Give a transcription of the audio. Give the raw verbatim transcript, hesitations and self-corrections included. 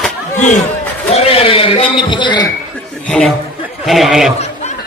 Good. Yare yare yare, yamna phajagre. Hello, hello, hello.